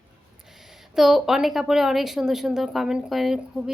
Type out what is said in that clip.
তো অনেক আপুরে অনেক সুন্দর সুন্দর কমেন্ট করেন, খুবই।